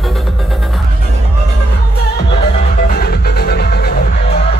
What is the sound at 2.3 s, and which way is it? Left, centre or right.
Music, centre.